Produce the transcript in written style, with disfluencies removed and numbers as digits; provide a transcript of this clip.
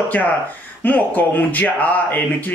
Cas muaj kaus mus ntsia av es nws cia